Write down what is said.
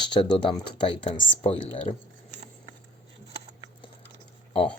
Jeszcze dodam tutaj ten spoiler. O.